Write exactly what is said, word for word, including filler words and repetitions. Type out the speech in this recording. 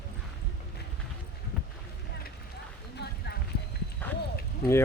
예.